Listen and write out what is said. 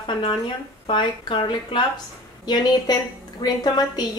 An onion, 5 garlic cloves. You need 10 green tomatillo.